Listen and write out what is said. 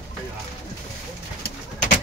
可以啊。